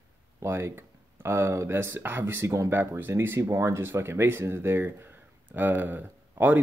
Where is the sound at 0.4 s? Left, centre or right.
Right.